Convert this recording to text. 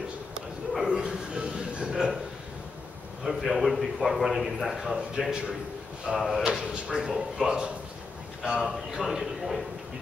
I don't know. Hopefully I wouldn't be quite running in that kind of trajectory as a Springbok, but you kind of get the point. You